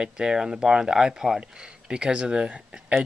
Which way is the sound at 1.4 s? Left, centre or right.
Right.